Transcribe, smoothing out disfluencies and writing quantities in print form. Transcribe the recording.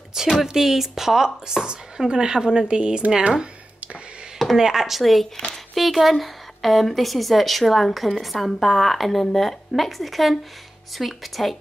Two of these pots. I'm going to have one of these now. And they're actually vegan. This is a Sri Lankan sambar and then the Mexican sweet potato.